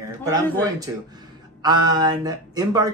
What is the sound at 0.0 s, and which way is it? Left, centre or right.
Speech, centre.